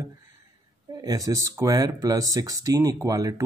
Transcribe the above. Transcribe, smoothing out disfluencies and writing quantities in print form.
S square plus 16 equal to.